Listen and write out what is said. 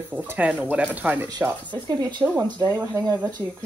Before 10 or whatever time it shuts. It's gonna be a chill one today. We're heading over to